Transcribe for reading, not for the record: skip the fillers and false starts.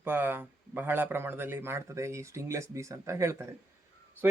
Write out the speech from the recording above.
ಬಹಳ ಪ್ರಮಾಣದಲ್ಲಿ ಮಾಡ್ತದೆ ಈ ಸ್ಟಿಂಗ್ಲೆಸ್ ಬೀಸ್ ಅಂತ ಹೇಳ್ತಾರೆ. ಸೊ.